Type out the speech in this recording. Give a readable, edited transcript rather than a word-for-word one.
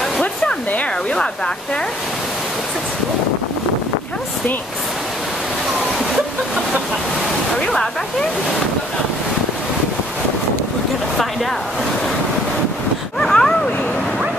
What's down there? Are we allowed back there? Looks like school. It kind of stinks. Are we allowed back here? We're gonna find out. Where are we? We're in